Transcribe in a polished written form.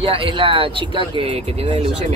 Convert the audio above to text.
Ella es la chica que tiene leucemia.